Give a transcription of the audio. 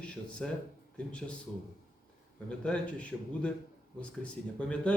Що це тимчасово, пам'ятаючи, що буде Воскресіння, пам'ятаючи,